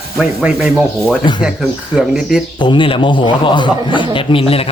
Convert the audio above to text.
ไม่โมโหแต่แค่เคืองๆนิด ผมนี่แหละโมโหพ่อ แอดมินนี่แหละ